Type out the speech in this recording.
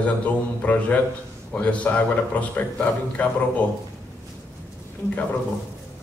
Apresentou um projeto onde essa água era prospectada em Cabrobó. Em Cabrobó.